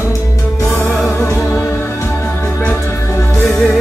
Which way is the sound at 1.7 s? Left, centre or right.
Left.